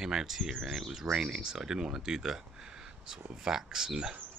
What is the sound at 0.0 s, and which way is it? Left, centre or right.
Speech, centre.